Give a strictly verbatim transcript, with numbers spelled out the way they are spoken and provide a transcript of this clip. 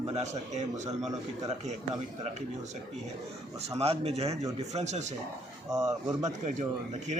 बना सकते हैं। मुसलमानों की तरक्की, इकनॉमिक तरक्की भी हो सकती है और समाज में जो है जो डिफरेंसेस है और गुर्बत के जो लकीरें।